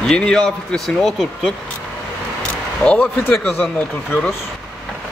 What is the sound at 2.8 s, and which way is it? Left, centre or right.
Speech, centre.